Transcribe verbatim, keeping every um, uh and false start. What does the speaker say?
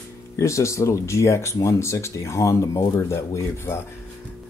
Here's this little G X one sixty Honda motor that we've uh,